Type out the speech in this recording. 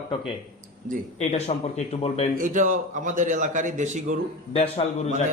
টকটকে। জি, এটা সম্পর্কে একটু বলবেন। এটা আমাদের এলাকারই দেশি গরু, দেশাল গরু। মানে।